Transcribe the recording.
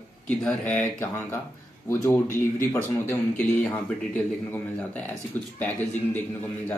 किधर है, कहाँ का, वो जो डिलीवरी पर्सन होते हैं उनके लिए यहाँ पे डिटेल देखने को मिल जाता है। ऐसी कुछ पैकेजिंग देखने को मिल जाती।